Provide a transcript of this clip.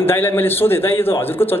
दाइलाई मैले सोधेँ, दाइ यो त हजुरको।